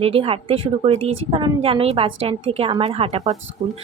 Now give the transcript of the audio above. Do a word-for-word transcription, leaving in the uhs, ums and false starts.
Already হাঁটতে শুরু করে দিয়েছি, কারণ জানোই বাস স্ট্যান্ড থেকে আমার হাঁটা পথ স্কুল।